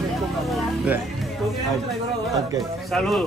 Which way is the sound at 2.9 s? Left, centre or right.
Centre.